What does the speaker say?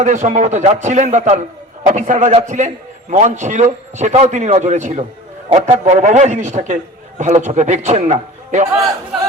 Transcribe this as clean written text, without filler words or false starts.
সম্ভবত যাচ্ছিলেন বা তার অফিসাররা যাচ্ছিলেন, মন ছিল, সেটাও তিনি নজরে ছিল। অর্থাৎ বড়বাবু জিনিসটাকে ভালো চোখে দেখছেন না।